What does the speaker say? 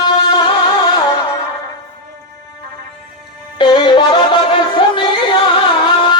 এই বড় শুনিয়া।